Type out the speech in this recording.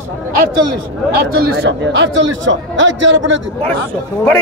48, 4800, 4800, 1000।